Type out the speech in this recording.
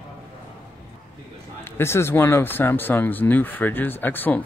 This is one of Samsung's new fridges. Excellent.